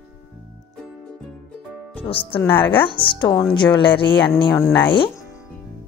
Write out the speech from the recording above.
చూస్తున్నారుగా, stone jewellery అన్నీ ఉన్నాయి.